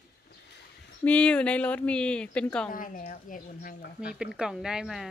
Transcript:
มีอยู่ในรถมีเป็นกล่อง ได้แล้วยายอุ่นให้แล้ว มีเป็นกล่องได้มา